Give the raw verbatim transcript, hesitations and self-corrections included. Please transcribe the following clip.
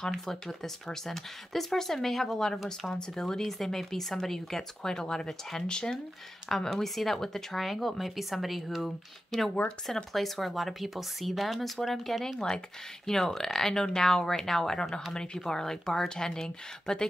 Conflict with this person. This person may have a lot of responsibilities. They may be somebody who gets quite a lot of attention. Um, and we see that with the triangle. It might be somebody who, you know, works in a place where a lot of people see them is what I'm getting. Like, you know, I know now, right now, I don't know how many people are like bartending, but they